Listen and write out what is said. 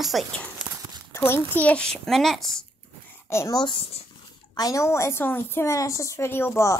It's like 20-ish minutes at most. I know it's only 2 minutes this video, but.